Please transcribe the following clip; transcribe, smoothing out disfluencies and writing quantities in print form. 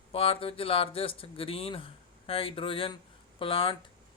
Bharat وچ largest green hydrogen plant.